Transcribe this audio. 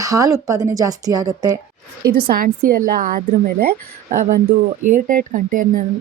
ಹಾಲು ಉತ್ಪಾದನೆ ಜಾಸ್ತಿ ಆಗುತ್ತೆ. ಇದು ಸಾಣಿಸಿ ಎಲ್ಲ ಆದ್ರ ಮೇಲೆ ಒಂದು air tight container.